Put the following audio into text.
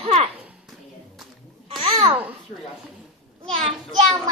Ow. Yeah.